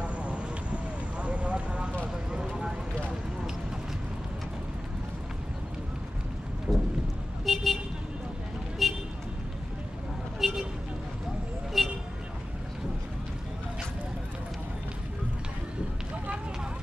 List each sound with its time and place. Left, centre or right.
0.0 s vehicle: right
2.3 s vehicle: centre
6.7 s a sound: centre
7.4 s vehicle: centre
8.8 s vehicle: centre
10.4 s vehicle: centre
11.8 s vehicle: centre